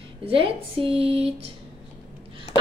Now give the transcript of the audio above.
That's it.